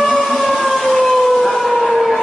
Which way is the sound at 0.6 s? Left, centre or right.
Centre.